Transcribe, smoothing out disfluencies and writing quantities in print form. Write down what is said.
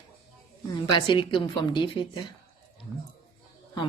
Basilikum from Diep.